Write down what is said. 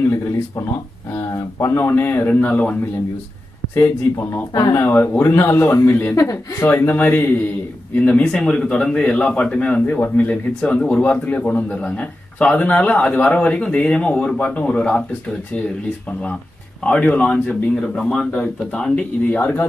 எங்களுக்கு ரிலீஸ் பண்ணோம். பண்ண உடனே 2 நாள்ல 1 மில்லியன் வியூஸ். சேஜி பண்ணோம், பண்ண ஒரு நாள்ல 1 மில்லியன். ஸோ இந்த மாதிரி இந்த மீசை முறுக்கு தொடர்ந்து எல்லா பாட்டுமே வந்து 1 மில்லியன் ஹிட்ஸை வந்து ஒரு வாரத்திலேயே கொண்டு வந்துடுறாங்க. ஸோ அதனால அது வர வரைக்கும் தைரியமா ஒவ்வொரு பாட்டும் ஒரு ஒரு ஆர்டிஸ்ட் வச்சு ரிலீஸ் பண்ணலாம். ஆடியோ லான்ச் அப்படிங்கிற பிரம்மாண்டத்தை தாண்டி இது யாருக்காவது.